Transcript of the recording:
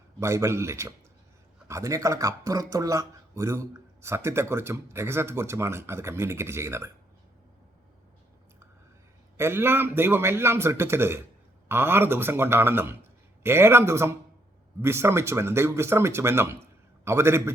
ബൈബിളിന്റെ ലക്ഷ്യം. അതിനേക്കാളൊക്കെ അപ്പുറത്തുള്ള ഒരു സത്യത്തെക്കുറിച്ചും രഹസ്യത്തെക്കുറിച്ചുമാണ് അത് കമ്മ്യൂണിക്കേറ്റ് ചെയ്യുന്നത്. ദൈവമെല്ലാം സൃഷ്ടിച്ചത് 6 ദിവസം കൊണ്ടാണെന്നും 7-ാം ദിവസം വിശ്രമിച്ചുവെന്നും ദൈവം വിശ്രമിച്ചുവെന്നും അവതരിപ്പിച്ചു.